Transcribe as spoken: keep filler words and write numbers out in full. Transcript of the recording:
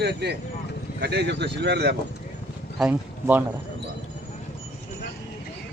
కట్టే చెప్తా silver దేపం. Hi, బాగున్నారా?